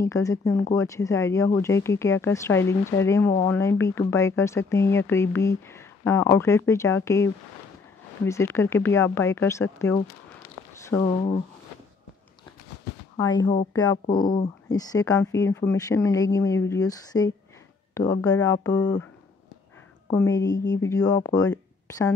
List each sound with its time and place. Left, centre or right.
0.0 s speech: centre
8.3 s speech: centre
13.1 s speech: centre
20.1 s speech: centre